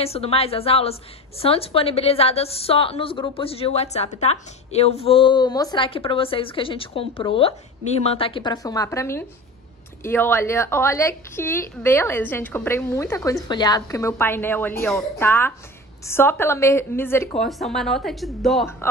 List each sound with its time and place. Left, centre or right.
0.0 s a woman's voice: centre